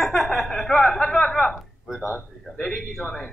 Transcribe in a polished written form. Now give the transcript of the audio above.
그만, 하지마, 하지마. 왜 나한테 얘기하냐? 내리기 전에.